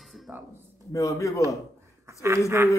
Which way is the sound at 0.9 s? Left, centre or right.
Left.